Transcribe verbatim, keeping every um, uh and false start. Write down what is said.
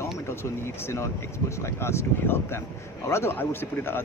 Government also needs, you know, experts like us to help them. Or rather, I would say put it.